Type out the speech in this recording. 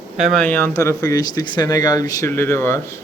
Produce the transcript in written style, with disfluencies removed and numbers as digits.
Hemen yan tarafa geçtik. Senegal bişirleri var.